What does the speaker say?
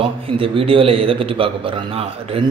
இந்த வீடியோவில் எதை பற்றி பார்க்க போகிறோன்னா,